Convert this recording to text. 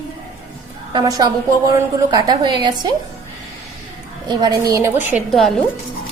আমার সব উপকরণগুলো কাটা হয়ে গেছে। এবারে নিয়ে নেব সেদ্ধ আলু।